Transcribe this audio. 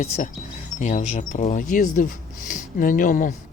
Я вже проїздив на ньому.